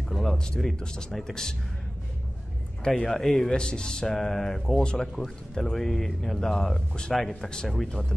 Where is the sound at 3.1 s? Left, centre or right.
Centre.